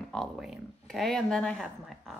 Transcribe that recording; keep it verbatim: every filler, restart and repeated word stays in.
All the way in, okay? And then I have my